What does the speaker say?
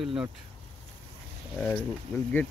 Will not will get.